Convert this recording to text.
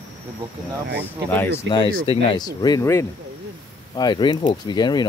They blocking now, boss. Nice, nice, thing nice. Rain, rain. All right, rain, folks. We getting rain.